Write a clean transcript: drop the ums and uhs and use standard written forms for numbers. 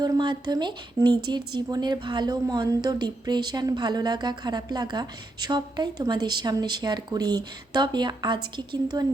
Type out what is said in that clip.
মাধ্যমে নিজের জীবনের ভালো মন্দ, ডিপ্রেশন, ভালো লাগা, খারাপ লাগা সবটাই তোমাদের সামনে শেয়ার করি। তবে আজকে কিন্তু আর